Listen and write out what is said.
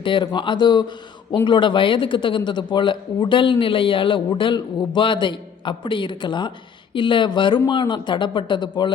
இருக்கும். அது உங்களோட வயதுக்கு தகுந்தது போல் உடல் நிலையால் உடல் உபாதை அப்படி இருக்கலாம். இல்லை வருமானம் தடைப்பட்டது போல்.